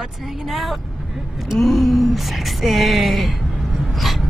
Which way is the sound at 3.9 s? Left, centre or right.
Centre.